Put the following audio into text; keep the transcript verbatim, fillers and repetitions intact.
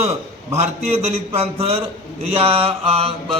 भारतीय दलित पॅन्थर या अ, ब-